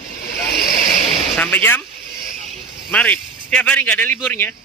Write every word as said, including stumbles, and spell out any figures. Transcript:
Sampai jam? Maghrib. Setiap hari nggak ada liburnya.